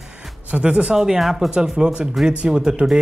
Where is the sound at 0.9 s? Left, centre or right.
Centre.